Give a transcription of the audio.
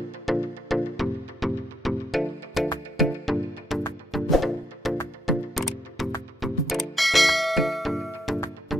(no speech)